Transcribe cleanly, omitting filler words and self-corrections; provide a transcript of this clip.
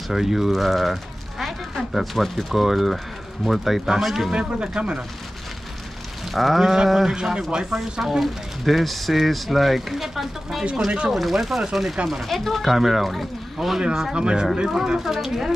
So that's what you call How much you multitasking. Pay for the camera? Ah, Connection the Wi-Fi or something? This is like Is connection with the Wi-Fi or it's only camera? Camera only. Only how much you pay for that?